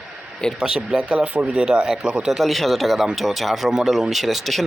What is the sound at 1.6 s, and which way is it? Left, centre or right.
Speech, centre.